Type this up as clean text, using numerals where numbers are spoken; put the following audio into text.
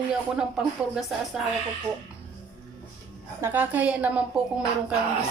Niyo ako ng pangpurga sa asawa ko po. Nakakaya naman po kung mayroon kang.